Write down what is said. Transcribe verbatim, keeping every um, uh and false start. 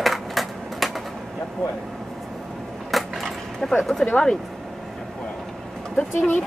逆光やね。やっぱり映り悪い。逆光や。どっちに？